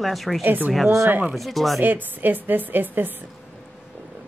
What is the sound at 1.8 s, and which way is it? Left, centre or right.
A woman's voice, right.